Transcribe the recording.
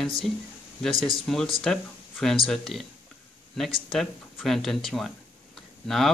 See, just a small step, 313. Next step, 321. Now